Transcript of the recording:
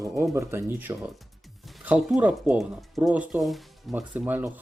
Оберта, нічого. Халтура повна, просто максимально.